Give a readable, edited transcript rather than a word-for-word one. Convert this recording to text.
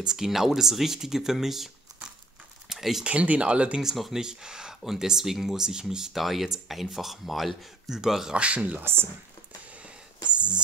Jetzt genau das Richtige für mich. Ich kenne den allerdings noch nicht und deswegen muss ich mich da jetzt einfach mal überraschen lassen.